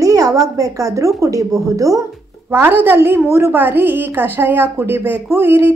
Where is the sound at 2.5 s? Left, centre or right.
Right.